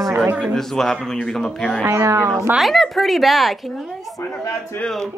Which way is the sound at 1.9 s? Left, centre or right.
Right.